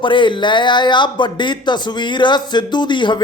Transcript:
پرے لے آیا وڈی تصویر سدھو دی۔